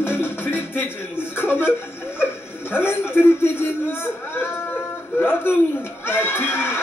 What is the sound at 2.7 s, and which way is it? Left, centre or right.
A man's voice, left.